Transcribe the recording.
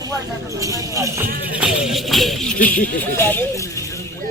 முடியாது.